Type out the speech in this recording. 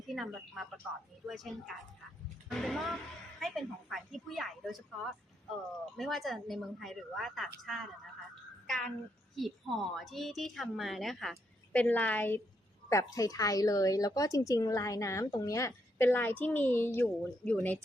ที่นำมาประกอบนี้ด้วยเช่นกันค่ะมันเป็นมอบให้เป็นของขวัญที่ผู้ใหญ่โดยเฉพาะ ไม่ว่าจะในเมืองไทยหรือว่าต่างชาตินะคะ การหีบห่อที่ทำมาเนี่ยค่ะเป็นลาย แบบไทยๆเลย แล้วก็จริงๆลายน้ำตรงเนี้ยเป็นลายที่มีอยู่ใน